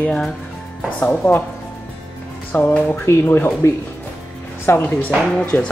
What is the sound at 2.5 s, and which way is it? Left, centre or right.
Speech, left.